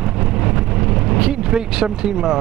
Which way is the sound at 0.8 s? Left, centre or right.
Centre.